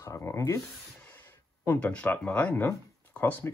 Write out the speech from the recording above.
Angeht. Und dann starten wir rein, ne? Cosmic.